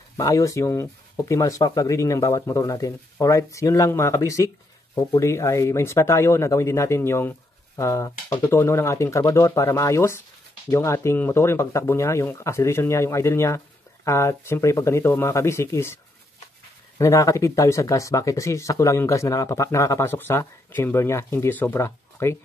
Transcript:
Maayos yung optimal spark plug reading ng bawat motor natin. Alright, yun lang mga kabasic. Hopefully ay ma-inspire tayo na gawin din natin yung pagtutono ng ating karburador para maayos yung ating motor, yung pagtakbo niya, yung acceleration niya, yung idle niya. At siyempre pag ganito mga kabasic is nakakatipid tayo sa gas. Bakit? Kasi sakto lang yung gas na nakakapasok sa chamber niya, hindi sobra. Okay?